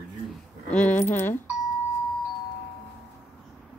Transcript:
You. Mm-hmm.